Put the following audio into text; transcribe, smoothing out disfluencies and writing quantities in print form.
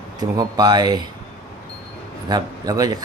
จิ้มเข้าไปนะครับ แล้วก็จะ